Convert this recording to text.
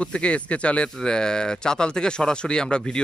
থেকে এসকে চালের চাতাল থেকে সরাসরি আমরা ভিডিও।